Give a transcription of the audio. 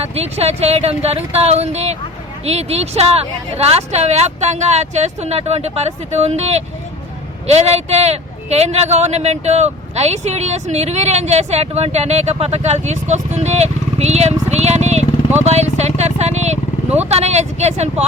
దీక్ష చేయడం జరుగుతూ ఉంది. ఈ దీక్ష రాష్ట్ర వ్యాప్తంగా చేస్తున్నటువంటి పరిస్థితి ఉంది. ఏదైతే కేంద్ర గవర్నమెంట్ ఐసిడిఎస్ నిర్వీర్యం చేసేటువంటి అనేక పథకాలు తీసుకొస్తుంది. పిఎం శ్రీ అని, మొబైల్ సెంటర్స్ అని, నూతన ఎడ్యుకేషన్.